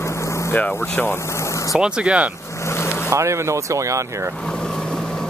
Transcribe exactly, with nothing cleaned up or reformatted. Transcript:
Yeah, we're chilling. So once again, I don't even know what's going on here.